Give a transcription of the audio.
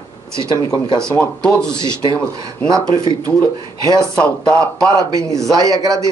Sistema de comunicação, a todos os sistemas, na prefeitura, ressaltar, parabenizar e agradecer.